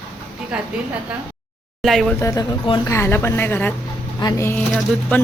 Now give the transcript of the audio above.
ती खातील आता. आई बोलतात आता कोण खायला पण नाही घरात आणि दूध पण.